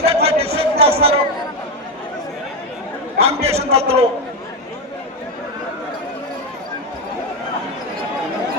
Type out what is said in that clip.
అట్లా డిస్టర్బ్ చేస్తారు కాంపిటీషన్ తత్తులు.